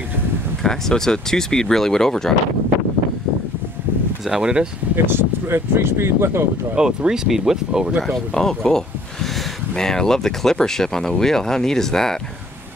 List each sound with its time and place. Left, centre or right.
0.7 s speech: centre
4.3 s speech: centre
4.9 s speech: right
6.7 s speech: centre
8.4 s speech: centre